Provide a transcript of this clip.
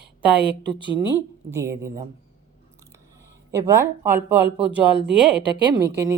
তাই একটু চিনি দিয়ে দিলাম। এবার অল্প অল্প জল দিয়ে এটাকে মেখে।